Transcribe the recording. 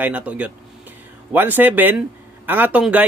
Nato gyud. 17 ang atong guy.